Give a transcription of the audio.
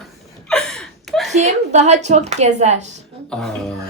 Kim daha çok gezer? Aa.